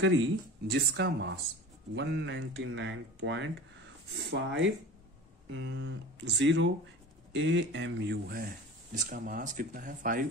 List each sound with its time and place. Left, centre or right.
0.0 s speech: right